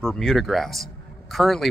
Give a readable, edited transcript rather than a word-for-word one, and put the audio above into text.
Bermuda grass. Currently,